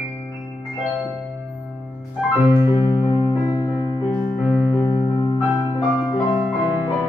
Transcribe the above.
(no speech)